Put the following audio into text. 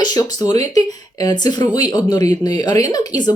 Щоб створити цифровий однорідний ринок і.